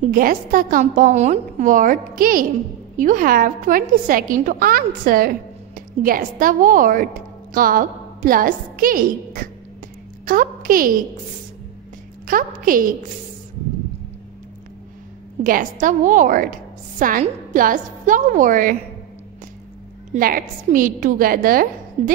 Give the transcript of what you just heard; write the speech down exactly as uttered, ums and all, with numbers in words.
Guess the compound word game. You have twenty seconds to answer. Guess the word cup plus cake. Cupcakes. Cupcakes. Guess the word sun plus flower. Let's meet together.